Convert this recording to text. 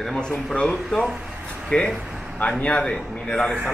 Tenemos un producto que añade minerales al